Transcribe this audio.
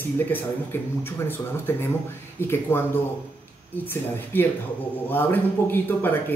Que sabemos que muchos venezolanos tenemos y que cuando se la despiertas o abres un poquito para que